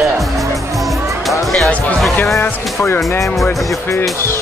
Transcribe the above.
Excuse me, can I ask you for your name? Where did you fish?